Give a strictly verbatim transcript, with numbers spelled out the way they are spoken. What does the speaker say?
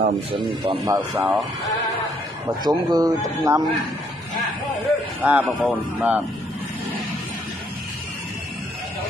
ម៉ាស៊ីនមិនទាន់បើកសោបើជុំគឺទឹកថ្នាំបាទបងប្អូនបាទ។